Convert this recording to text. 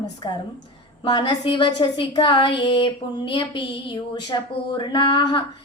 నమస్కారం. మనసి వచసి కాయే పుణ్యపీయూషపూర్ణాః.